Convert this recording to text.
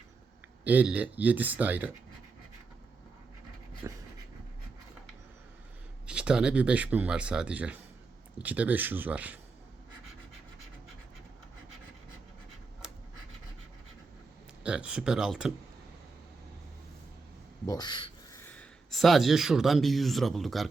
50, 7'si de ayrı. İki tane bir 5000 var sadece. İki de 500 var. Evet, süper altın. Boş. Sadece şuradan bir 100 lira bulduk arkadaşlar.